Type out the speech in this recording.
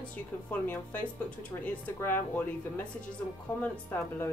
You can follow me on Facebook, Twitter and Instagram, or leave your messages and comments down below.